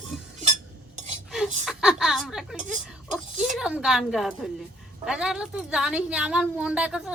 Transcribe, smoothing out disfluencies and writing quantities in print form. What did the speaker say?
আমরা কইছি ও কিরম গান গা ধরলে, কাজে তুই জানিস না আমার মনটা কাছে।